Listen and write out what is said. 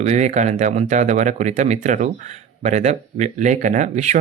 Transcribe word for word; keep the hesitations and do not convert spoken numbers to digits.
ವಿವೇಕಾನಂದ ಮುಂತಾದವರ ಕುರಿತ ಮಿತ್ರರು ಬರೆದ ಲೇಖನ ವಿಶ್ವ.